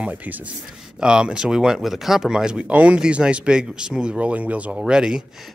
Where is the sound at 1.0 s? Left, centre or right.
Centre.